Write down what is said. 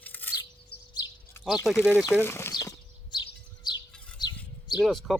Alttaki deliklerin biraz